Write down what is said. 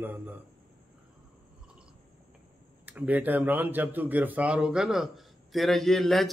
ना ना बेटा इमरान, जब तू गिरफ्तार होगा ना, तेरा ये लहजा।